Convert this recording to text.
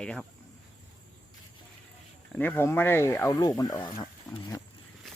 นะครับ อันนี้ผมไม่ได้เอาลูกมันออกครับนี่ครับ